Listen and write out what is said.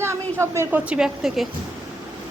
আমি সব বের করছি ব্যাগ থেকে।